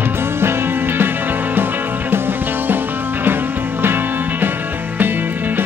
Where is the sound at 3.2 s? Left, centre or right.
Right.